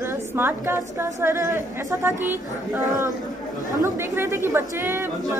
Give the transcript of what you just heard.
smart class का sir ऐसा था कि हम लोग देख रहे थे कि बच्चे